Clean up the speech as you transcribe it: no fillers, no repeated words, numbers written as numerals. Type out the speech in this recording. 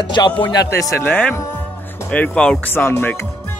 Ճապոնիա տեսել եմ 221։